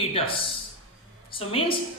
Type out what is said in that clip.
Meters. So means